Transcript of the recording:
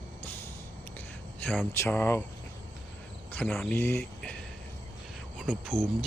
ยามเช้า ขณะนี้ อุณหภูมิ